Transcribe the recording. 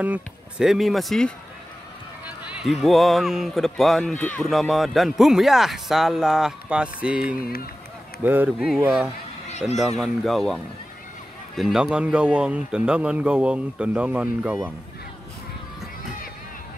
Semi masih dibuang ke depan untuk Purnama dan boom, ya salah passing berbuah tendangan gawang. Tendangan gawang, tendangan gawang, tendangan gawang.